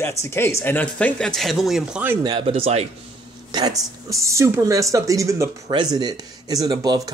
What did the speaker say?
That's the case. And I think that's heavily implying that, but it's like, that's super messed up that even the president isn't above.